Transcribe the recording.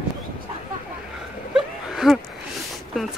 怎么？